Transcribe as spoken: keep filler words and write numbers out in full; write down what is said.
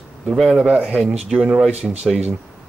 the roundabout hens during the racing season.